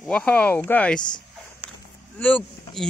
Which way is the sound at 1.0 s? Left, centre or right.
Centre.